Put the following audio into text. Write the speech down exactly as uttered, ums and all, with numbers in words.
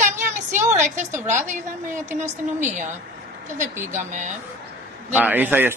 Μια μισή ώρα εχθές το βράδυ είδαμε την αστυνομία και δεν πήγαμε. Α, ήρθε η.